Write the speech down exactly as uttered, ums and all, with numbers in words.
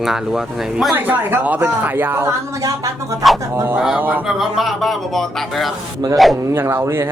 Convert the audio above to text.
งานหรือว่าทางไงพี่ ไม่ใช่ครับ อ๋อเป็นขายยาว ร้านมันยาวตัดมันก็ตัด อ๋อ เหมือนแบบว่าบ้าบ้าบอๆตัดนะครับ เหมือนกับของอย่างเราเนี่ย